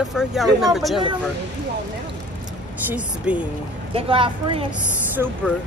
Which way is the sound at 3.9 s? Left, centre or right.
Centre.